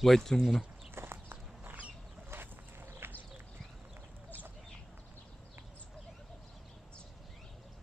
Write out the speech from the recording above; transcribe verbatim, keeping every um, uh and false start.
White yung ano.